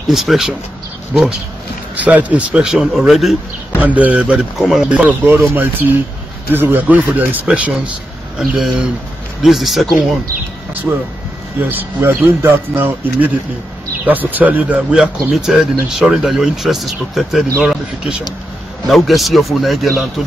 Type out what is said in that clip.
Inspection, but site inspection already, and by the command of God Almighty, this we are going for their inspections, and this is the second one as well. Yes, we are doing that now immediately. That's to tell you that we are committed in ensuring that your interest is protected in all ramifications. Na who get C of O, na get land.